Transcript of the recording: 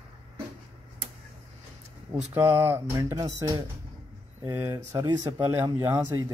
उसका मेंटेनेंस से सर्विस से पहले हम यहाँ से ही।